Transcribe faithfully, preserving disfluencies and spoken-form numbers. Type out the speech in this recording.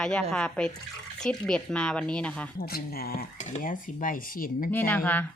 ย่าพาไปชิดเบ็ดมาวันนี้นะคะ เท่านั้นล่ะเดี๋ยวสิใบฉีนมัน นี่นะคะ